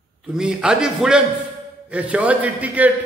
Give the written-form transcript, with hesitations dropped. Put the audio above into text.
तुमी आदी फुडेंच हे शवाची तिकेट.